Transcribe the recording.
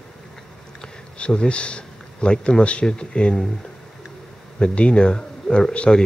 So this, like the masjid in Medina, Saudi.